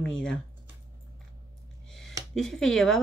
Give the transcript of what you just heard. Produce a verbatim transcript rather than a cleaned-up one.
Mira. Dice que llevaba.